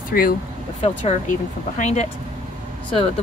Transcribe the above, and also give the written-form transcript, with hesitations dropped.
Through the filter, even from behind it. So the